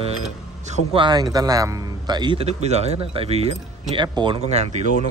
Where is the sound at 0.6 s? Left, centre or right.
Centre.